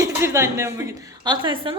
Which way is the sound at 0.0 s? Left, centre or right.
Centre.